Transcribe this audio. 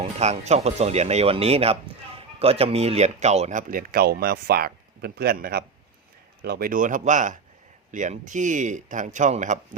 ของทางช่องคนส่งเหรียญในวันนี้นะครับ ก็จะมีเหรียญเก่านะครับ เหรียญเก่ามาฝากเพื่อนๆนะครับ เราไปดูนะครับว่า เหรียญที่ทางช่องนะครับ